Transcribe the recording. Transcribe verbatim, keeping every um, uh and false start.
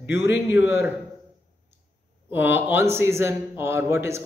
During your uh, on season, or what is